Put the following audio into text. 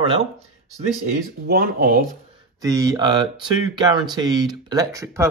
So this is one of the two guaranteed electric purple.